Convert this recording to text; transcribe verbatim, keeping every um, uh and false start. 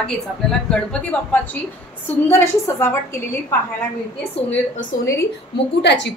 मागेच आपल्याला गणपती बाप्पाची सुंदर अशी सजावट केलेली पाहायला मिळते, सोने सोनेरी मुकुटाची.